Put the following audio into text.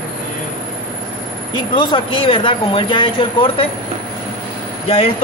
Incluso aquí, ¿verdad? Como él ya ha hecho el corte, ya esto.